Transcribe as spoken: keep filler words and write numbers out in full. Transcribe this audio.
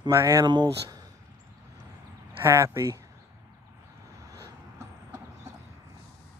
My animals happy.